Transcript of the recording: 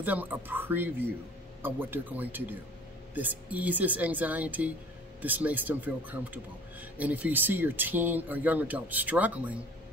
Give them a preview of what they're going to do. This eases anxiety. This makes them feel comfortable. And if you see your teen or young adult struggling,